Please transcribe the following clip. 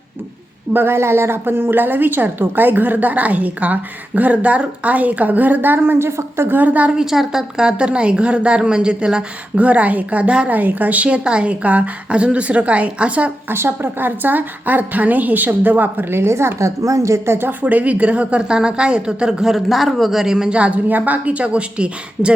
बघायला आल्यावर आपण मुलाला विचारतो, काय घरदार आहे का, घरदार आहे का? घरदार म्हणजे फक्त घरदार विचारतात का? तर नाही. घरदार म्हणजे त्याला घर आहे का, दार आहे का, शेत आहे का, अजून दुसरं काय, अशा प्रकारचा अर्थाने हे शब्द वापरलेले जातात. म्हणजे त्याच्या पुढे विग्रह करताना काय येतो, तर घरदार वगैरे म्हणजे अजून ह्या बाकीच्या गोष्टी.